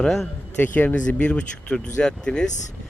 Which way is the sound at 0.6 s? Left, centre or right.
Left.